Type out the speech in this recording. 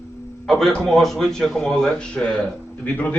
Аби якомога швидше, якомога легше відродити.